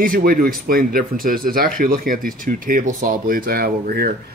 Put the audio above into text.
Easy way to explain the differences is actually looking at these two table saw blades I have over here.